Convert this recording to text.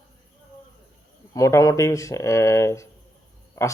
মোটামুটি।